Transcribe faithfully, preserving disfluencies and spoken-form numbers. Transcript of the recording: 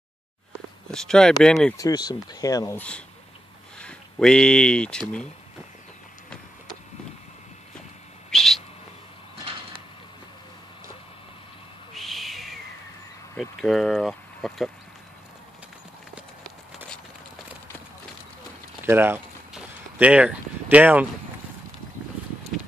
Let's try bending through some panels. Way to me. Good girl. Walk up. Get out. There. Down.